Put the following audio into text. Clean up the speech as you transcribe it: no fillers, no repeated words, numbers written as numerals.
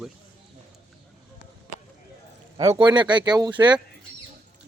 હવે કોઈને કંઈ કહેવું છે?